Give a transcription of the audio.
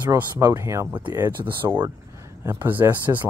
Israel smote him with the edge of the sword, and possessed his